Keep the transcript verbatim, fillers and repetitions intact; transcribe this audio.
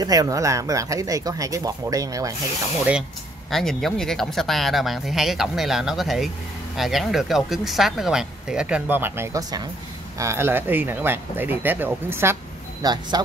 Tiếp theo nữa là mấy bạn thấy đây có hai cái bọt màu đen này các bạn, hai cái cổng màu đen à, nhìn giống như cái cổng SATA đó bạn. Thì hai cái cổng này là nó có thể à, gắn được cái ổ cứng sat đó các bạn. Thì ở trên bo mạch này có sẵn à, lờ ét i nè các bạn, để detect được ổ cứng sat. Rồi sáu.